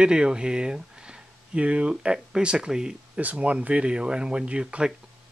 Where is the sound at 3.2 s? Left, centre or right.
Right.